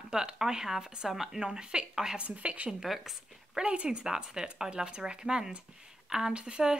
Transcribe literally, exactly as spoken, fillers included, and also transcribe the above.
But I have some non-fic I have some fiction books relating to that that I'd love to recommend. And the first